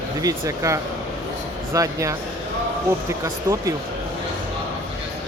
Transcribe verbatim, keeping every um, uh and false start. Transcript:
Дивіться, яка задня оптика стопів.